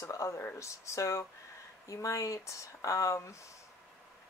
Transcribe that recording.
Of others. So you might